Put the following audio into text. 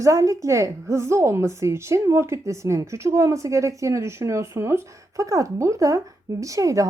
Özellikle hızlı olması için mol kütlesinin küçük olması gerektiğini düşünüyorsunuz. Fakat burada bir şey daha